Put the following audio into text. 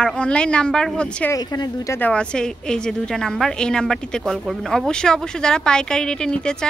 আর online number হচ্ছে এখানে দুইটা দেওয়া আছে, এই যে দুইটা নাম্বার, এই নাম্বারটিতে কল করবেন। অবশ্যই অবশ্যই যারা পাইকারি রেটে নিতে চান।